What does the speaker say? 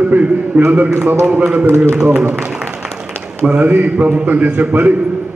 చెప్పి మీ అందరికీ సభాముఖంగా తెలియజేస్తా ఉన్నా. మరి అది ప్రభుత్వం చేసే పని.